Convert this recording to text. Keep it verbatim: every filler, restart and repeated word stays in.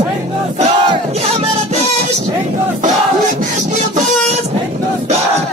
ये हमारा देश, ये देश की आवाज।